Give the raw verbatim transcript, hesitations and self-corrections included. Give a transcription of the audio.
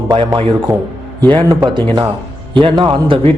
பயமாக இருக்கும். ஏன்னு பார்த்தீங்கன்னா, ஏன்னா அந்த வீட்டு.